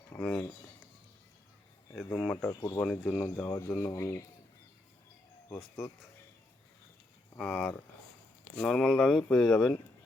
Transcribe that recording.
আমি এই দুম্বাটা কুরবানির জন্য দেওয়ার জন্য আমি প্রস্তুত। আর নর্মাল দামেই পেয়ে যাবেন।